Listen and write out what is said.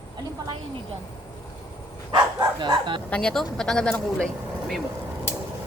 Alin pala yun niyo dyan? Tangya to? Ba't ang ganda ng kulay? Mimo.